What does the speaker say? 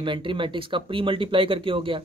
Elementary matrix का pre multiply करके हो गया।